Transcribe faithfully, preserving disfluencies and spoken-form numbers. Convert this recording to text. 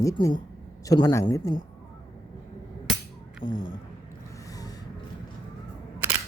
นิดนึง ชนผนังนิดนึง อืม